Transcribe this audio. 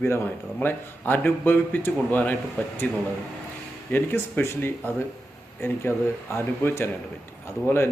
ഗംഭീരമായിട്ട് നമ്മളെ അനുഭവിപ്പിച്ച് കൊണ്ടുപോകാനായിട്ട് പറ്റി എന്നുള്ളത് എനിക്ക് സ്പെഷ്യലി എനിക്കത് അനുഭവിച്ചറിയാനായിട്ട് പറ്റി. അതുപോലെ.